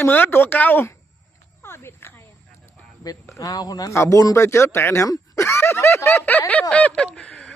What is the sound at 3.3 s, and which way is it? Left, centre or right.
Speech, left.